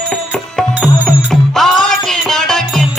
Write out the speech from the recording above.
ஆட்சி நடக்கின்ற.